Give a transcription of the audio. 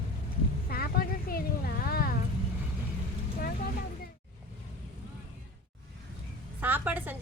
சாப்பாடு செய்றீங்களா? சாப்பாடு செஞ்சு.